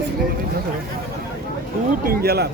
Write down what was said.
तू उठून गेला.